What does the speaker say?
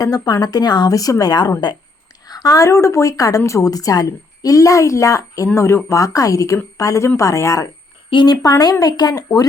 പെട്ടെന്ന് പണത്തിന് ആവശ്യം വരാറുണ്ട്. ആരോട് പോയി കടം ചോദിച്ചാലും ഇല്ല ഇല്ല എന്നൊരു വാക്കായിരിക്കും പലരും പറയാറ്. ഇനി പണയം വെക്കാൻ ഒരു